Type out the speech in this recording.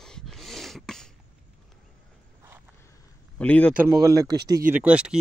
वलीद अतर मुगल ने कश्ती की रिक्वेस्ट की।